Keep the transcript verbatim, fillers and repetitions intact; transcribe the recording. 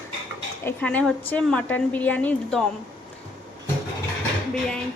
এখানে হচ্ছে মাটন বিরিয়ানির দম। বিরিয়ানি।